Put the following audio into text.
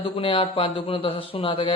দুগুণে 8, 5 দুগুণে 10 0, হাতে।